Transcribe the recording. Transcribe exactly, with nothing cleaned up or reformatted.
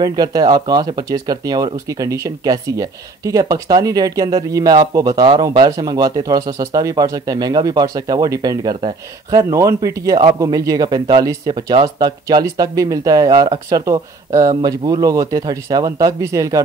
Depend करता है आप कहाँ से परचेज़ करती हैं और उसकी कंडीशन कैसी है, ठीक है। पाकिस्तानी रेट के अंदर ये मैं आपको बता रहा हूँ, बाहर से मंगवाते थोड़ा सा सस्ता भी पड़ सकता है, महंगा भी पड़ सकता है, वो डिपेंड करता है। खैर non P T A आपको मिल जाएगा पैंतालीस से पचास तक, चालीस तक भी मिलता है यार। अक्सर तो मजबूर लोग होते हैं थर्टी सेवन तक भी सेल कर।